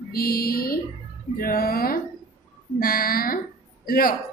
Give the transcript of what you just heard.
Girnar.